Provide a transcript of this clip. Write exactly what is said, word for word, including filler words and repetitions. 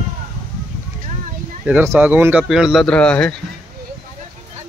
इधर सागौन का पेड़ लद रहा है।